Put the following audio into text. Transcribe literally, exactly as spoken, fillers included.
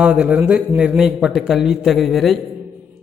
நிர்ணயிக்கப்பட்ட கல்வி தகுதி வரை.